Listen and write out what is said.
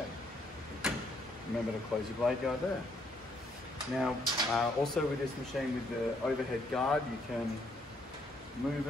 Remember to close your blade guard there. Now, also with this machine with the overhead guard, you can move